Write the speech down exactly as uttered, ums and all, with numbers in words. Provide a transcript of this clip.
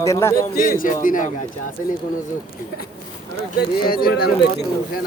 দেন না। তিনশো দিন আগে আছে, আসেনি কোনো যুক্তি। পেঁয়াজের দাম কত উঠে।